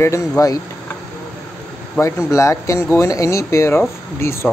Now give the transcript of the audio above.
Red and white, white and black can go in any pair of these socks.